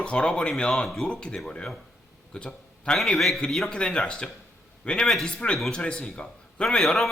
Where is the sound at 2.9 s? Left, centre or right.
Centre.